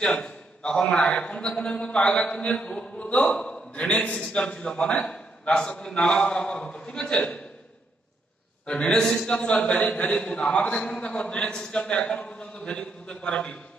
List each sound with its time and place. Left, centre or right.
0.2 s a man's voice: centre
8.6 s a man's voice: centre